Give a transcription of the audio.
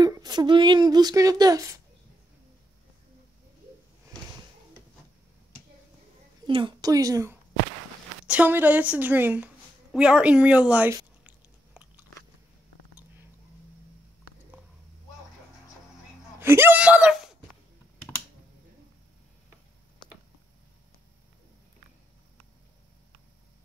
For being in blue screen of death. No, please no. Tell me that it's a dream. We are in real life. You mother!